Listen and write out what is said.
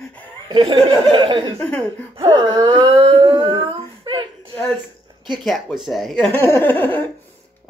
It is perfect. As Kit Kat would say.